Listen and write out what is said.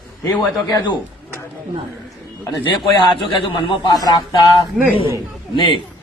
તે હોય તો કહેજો, અને જે કોઈ સાચું કહેજો, મનમાં પાપ રાખતા નહીં. નહીં.